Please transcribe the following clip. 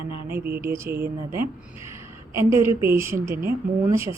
ഞാനാണ് ഈ വീഡിയോ ചെയ്യുന്നത്. എൻ്റെ ഒരു പേഷ്യൻറ്റിന് 3.